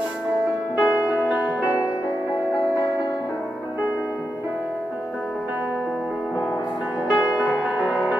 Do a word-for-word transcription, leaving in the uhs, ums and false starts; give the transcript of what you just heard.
(no speech)